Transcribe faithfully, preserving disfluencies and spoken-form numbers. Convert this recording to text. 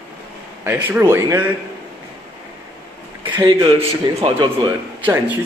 哎，是不是我应该开一个视频号，叫做战区？